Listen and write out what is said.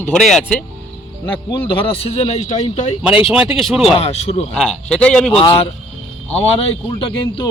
ধরে আছে। না, কুল ধরা সিজন এই টাইমটাই, মানে এই সময় থেকে শুরু হয়। হ্যাঁ, শুরু হয়। হ্যাঁ, সেটাই আমি বলছি। আর আমার এই কুলটা কিন্তু